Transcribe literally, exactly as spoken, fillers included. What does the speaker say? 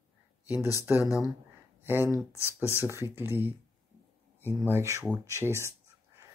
in the sternum and specifically in my short chest.